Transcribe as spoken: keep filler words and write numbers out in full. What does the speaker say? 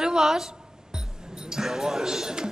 Var.